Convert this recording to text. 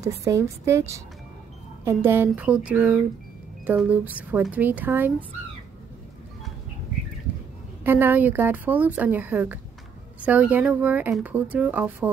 The same stitch and then pull through the loops for 3 times. And now you got 4 loops on your hook. So yarn over and pull through all 4.